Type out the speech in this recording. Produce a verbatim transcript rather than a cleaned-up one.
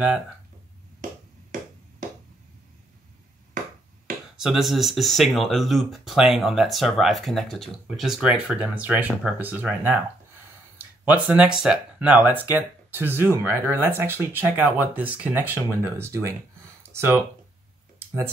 That. So this is a signal, a loop playing on that server I've connected to, which is great for demonstration purposes right now. What's the next step? Now let's get to Zoom, right? Or let's actually check out what this connection window is doing. So let's